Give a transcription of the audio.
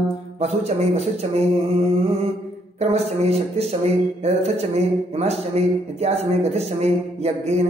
वसुच्च मे वसुच्च मे क्रमश्च मे शक्तिश्च मे रथश्च मे यमश्च मे नित्याश्च मे गतिश्च मे यज्ञेन।